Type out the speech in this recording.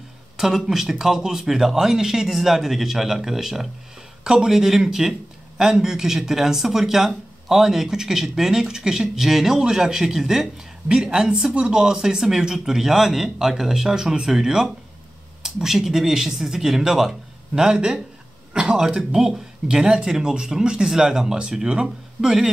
Tanıtmıştık Kalkulus 1'de. Aynı şey dizilerde de geçerli arkadaşlar. Kabul edelim ki n büyük eşittir n0 iken an küçük eşit bn küçük eşit cn olacak şekilde bir n0 doğal sayısı mevcuttur. Yani arkadaşlar şunu söylüyor. Bu şekilde bir eşitsizlik elimde var. Nerede? Artık bu genel terimle oluşturulmuş dizilerden bahsediyorum. Böyle bir